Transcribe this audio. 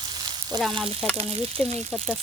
ওরা আমাদের সাথে অনেক দুষ্টুমি করতেছে।